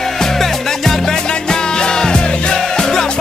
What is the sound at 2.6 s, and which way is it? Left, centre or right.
Music, centre.